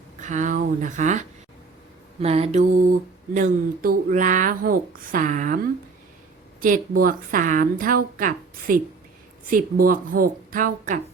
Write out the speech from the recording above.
เข้านะคะ มาดู1ตุลา63 7บวก3เท่ากับ10 10บวก6เท่ากับ